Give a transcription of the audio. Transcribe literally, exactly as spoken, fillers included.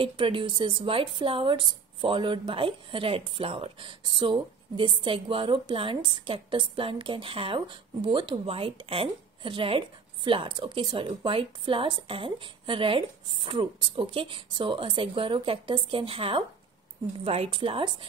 It produces white flowers followed by red flower. So this saguaro plants, cactus plant can have both white and red flowers. Okay, sorry, white flowers and red fruits. Okay, so a saguaro cactus can have white flowers.